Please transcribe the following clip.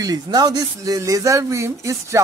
Release. Now this laser beam is